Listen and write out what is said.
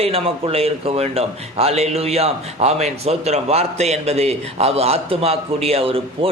நமக்குள்ளே இருக்க வேண்டும். அல்லேலூயா, ஆமென், ஸ்தோத்திரம். வார்த்தை என்பது அது ஆத்துமாக்குரிய ஒரு.